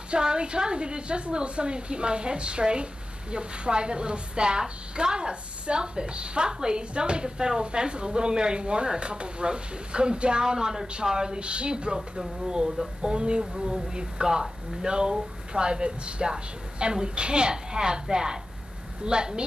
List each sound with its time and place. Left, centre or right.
0.1 s a woman's voice: right